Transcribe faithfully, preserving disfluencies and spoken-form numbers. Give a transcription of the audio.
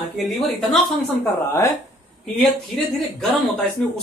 कि लीवर इतना फंक्शन कर रहा है कि यह धीरे धीरे गर्म होता है, इसमें।